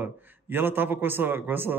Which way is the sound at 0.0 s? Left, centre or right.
Centre.